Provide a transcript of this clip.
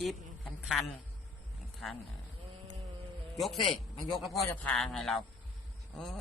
คันคัน คันคัน ยกสิไม่ยกแล้วพ่อจะทาไงเรา เออ